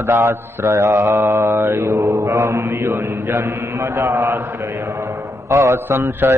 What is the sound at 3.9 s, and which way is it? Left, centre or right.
Mantra, right.